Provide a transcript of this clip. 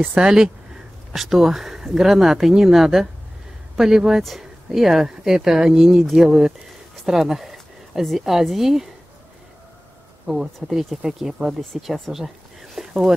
Писали, что гранаты не надо поливать. Это они не делают в странах Азии. Вот, смотрите, какие плоды сейчас уже. Вот.